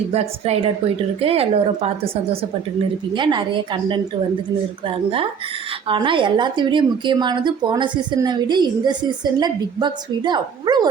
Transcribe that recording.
Bigg Boss trailer போயிட்டு இருக்கு. எல்லோரும் பார்த்து சந்தோஷப்பட்டுக்கின்னு இருப்பீங்க. நிறைய கண்டென்ட் வந்துக்கின்னு இருக்கிறாங்க. ஆனால் எல்லாத்தையும் விட முக்கியமானது, போன சீசனை விட இந்த சீசனில் பிக் பாஸ் வீடு அவ்வளோ.